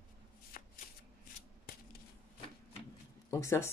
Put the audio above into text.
Donc ça